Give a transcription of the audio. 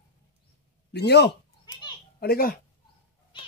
Linyo! Halika.